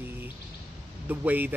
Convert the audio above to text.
The way